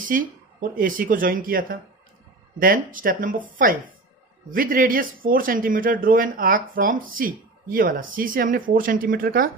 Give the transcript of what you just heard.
और AC को join किया था। Then step number 5, with radius 4 centimetre draw an arc from C। ये वाला C से हमने 4 सेंटीमीटर का।